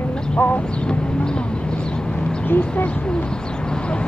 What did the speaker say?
Oh. He said.